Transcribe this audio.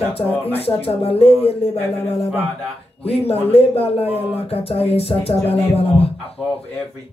Above every.